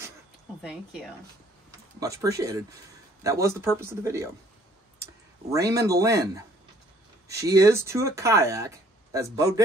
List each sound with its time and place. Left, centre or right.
0.6 s speech: centre
5.5 s speech: centre